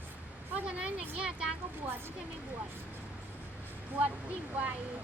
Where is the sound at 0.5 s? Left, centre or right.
Centre.